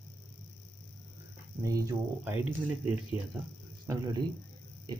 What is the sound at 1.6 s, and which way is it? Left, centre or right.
Speech, centre.